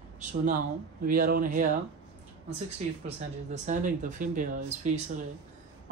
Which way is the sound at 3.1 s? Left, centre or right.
Right.